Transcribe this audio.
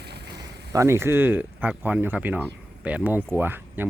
ตอนนี้คือพักผ่อนอยู่ครับพี่น้อง8 โมงกว่ายัง